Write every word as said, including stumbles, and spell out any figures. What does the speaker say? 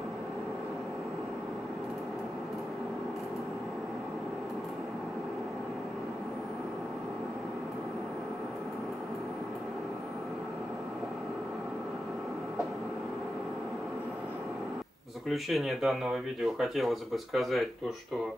В заключение данного видео хотелось бы сказать то, что